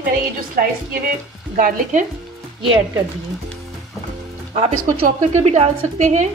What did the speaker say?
मैंने ये जो स्लाइस किए हुए गार्लिक है ये ऐड कर दिए। आप इसको चॉप करके भी डाल सकते हैं।